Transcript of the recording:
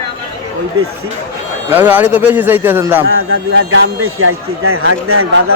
ওই বেশি। আড়ি তো বেশি চাইতেছেন দাম। না দাদু, আর দাম বেশি আসছে, যাই হাট দেয় বাজার।